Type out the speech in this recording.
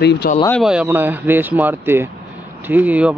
चलना है भाई अपना रेस मारते, ठीक है। यो।